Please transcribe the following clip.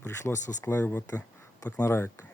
Прийшлося склеювати так на рейки.